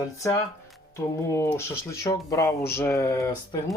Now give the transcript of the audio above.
Сальця, тому шашличок брав уже стегно.